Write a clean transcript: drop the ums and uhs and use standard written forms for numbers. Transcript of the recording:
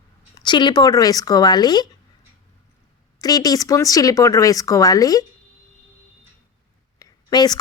Chilli powder వేసుకోవాలి. 3 tea spoons chilli powder వేసుకోవాలి.